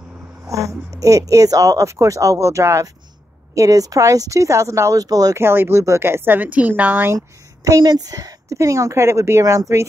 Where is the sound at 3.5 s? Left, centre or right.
Right.